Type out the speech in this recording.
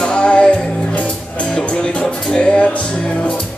I don't really compare to.